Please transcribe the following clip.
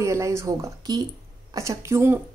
Realise होगा कि अच्छा क्यों।